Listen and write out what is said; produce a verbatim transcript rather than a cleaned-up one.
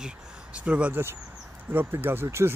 Sprowadzać ropy, gazu, czy z